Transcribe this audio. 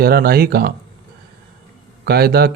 चेहरा नाही का? कायदा.